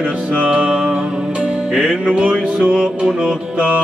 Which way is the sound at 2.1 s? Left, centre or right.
Right.